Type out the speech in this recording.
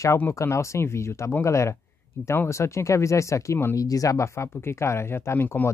O meu canal sem vídeo, tá bom, galera? Então eu só tinha que avisar isso aqui, mano, e desabafar, porque, cara, já tá me incomodando.